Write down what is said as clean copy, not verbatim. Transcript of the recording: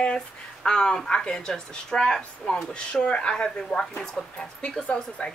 I can adjust the straps, long or short. I have been rocking this for the past week or so since I